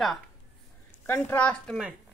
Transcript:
Contrast में।